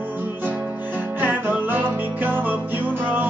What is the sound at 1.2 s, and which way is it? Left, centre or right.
Music, right.